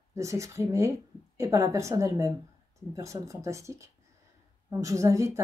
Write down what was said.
de s'exprimer et par la personne elle-même. C'est une personne fantastique. Donc je vous invite.